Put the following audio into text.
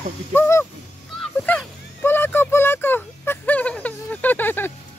Buka, polako, polako.